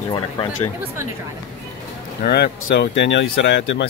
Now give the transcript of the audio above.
You want a crunchy? It was fun to drive. All right. So Danielle, you said I outdid myself.